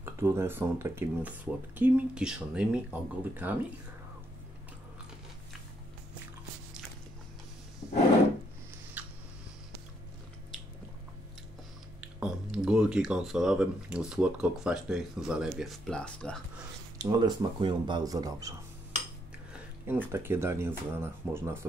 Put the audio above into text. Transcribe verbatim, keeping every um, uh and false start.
Które są takimi słodkimi, kiszonymi ogórkami. O, górki konserwowe w słodko-kwaśnej zalewie w plastrach. Ale smakują bardzo dobrze. Więc takie danie z rana można sobie.